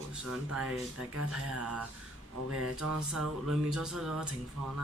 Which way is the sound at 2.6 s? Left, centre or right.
Right.